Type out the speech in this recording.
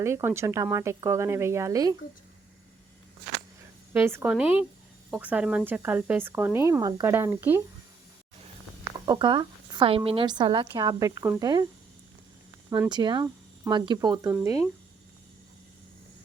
కొంచెం టమాటా ఎక్కువగానే వేయాలి. వేసుకొని ఒకసారి మంచిగా కలిపేసుకొని మగ్గడానికి ఒక 5 మినిట్స్ అలా క్యాప్ పెట్టుకుంటే మంచిగా మగ్గిపోతుంది.